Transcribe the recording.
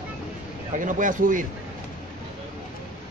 Para que no pueda subir.